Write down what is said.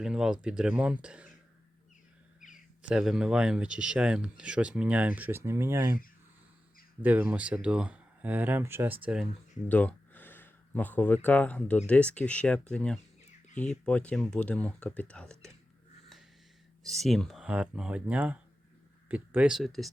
Колінвал під ремонт. Це вимиваємо, вичищаємо, щось міняємо, щось не міняємо. Дивимося до ГРМ шестерень, до маховика, до дисків щеплення і потім будемо капіталити. Всім гарного дня. Підписуйтесь.